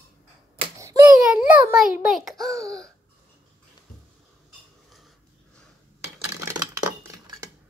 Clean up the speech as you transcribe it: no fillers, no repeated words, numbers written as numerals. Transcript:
Man, I love my bike.